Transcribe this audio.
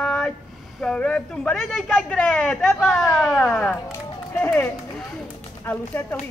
Tombarella i caic dret, epa! A l'osset li.